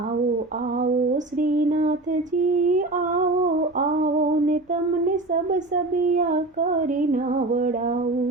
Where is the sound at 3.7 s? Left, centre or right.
Right.